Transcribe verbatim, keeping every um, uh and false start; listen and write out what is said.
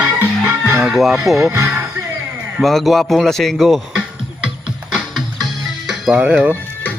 Mga gwapo, oh. Mga gwapong lasenggo. Pare, oh.